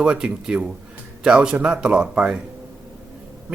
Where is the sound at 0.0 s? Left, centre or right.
Centre.